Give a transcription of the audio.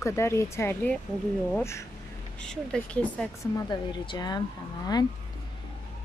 Kadar yeterli oluyor. Şuradaki saksıma da vereceğim hemen.